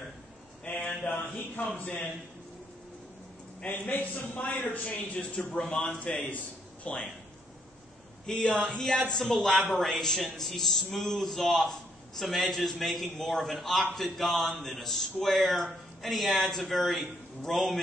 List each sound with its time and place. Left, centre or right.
0.7 s a sound: left
3.6 s a man's voice: left
8.3 s a man's voice: centre